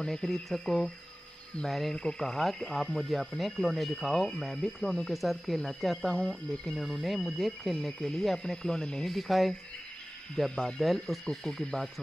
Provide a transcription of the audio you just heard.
खरीद सको। मैंने इनको कहा कि आप मुझे अपने खिलौने दिखाओ, मैं भी खिलौनों के साथ खेलना चाहता हूँ, लेकिन उन्होंने मुझे खेलने के लिए अपने खिलौने नहीं दिखाए। जब बादल उस कुक्कू की बात।